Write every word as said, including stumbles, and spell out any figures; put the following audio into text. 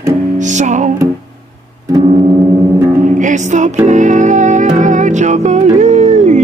Song. It's the Pledge of Allegiance.